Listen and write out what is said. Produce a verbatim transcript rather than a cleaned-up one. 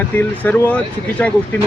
सर्व चुकीच्या गोष्टींवर.